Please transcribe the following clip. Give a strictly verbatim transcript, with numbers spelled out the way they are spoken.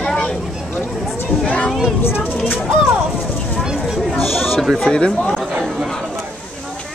Should we feed him?